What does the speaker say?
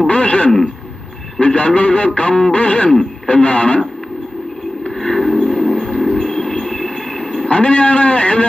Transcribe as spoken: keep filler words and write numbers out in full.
Compression which undergo compression എന്നാണ്. അങ്ങനെയാണ്. എല്ലാ.